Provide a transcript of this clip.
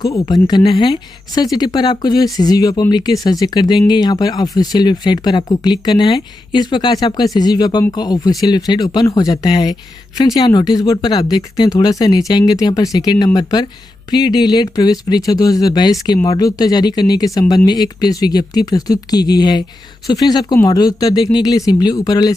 को ओपन करना है। सर्च टिप पर आपको जो है सीजी व्यापम लिख के सर्च कर देंगे। यहाँ पर ऑफिशियल वेबसाइट पर आपको क्लिक करना है। इस प्रकार से आपका सीजी व्यापम का official website open हो जाता है। फ्रेंड्स, यहाँ नोटिस बोर्ड पर आप देख सकते हैं, थोड़ा सा नीचे आएंगे तो यहाँ पर सेकंड नंबर पर प्री डीएलएड प्रवेश परीक्षा 2022 के मॉडल उत्तर जारी करने के संबंध में एक प्रेस विज्ञप्ति प्रस्तुत की गई है। सो फ्रेंड्स, आपको मॉडल उत्तर देखने के लिए सिंपली ऊपर वाले